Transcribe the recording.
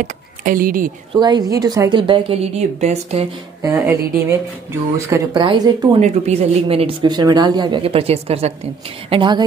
LED। तो गाइस ये जो cycle back LED best है LED में, जो इसका जो प्राइस है 200 रुपीज़ है। लिंक मैंने डिस्क्रिप्शन में डाल दिया, आप जाके परचेस कर सकते हैं। एंड हाँ।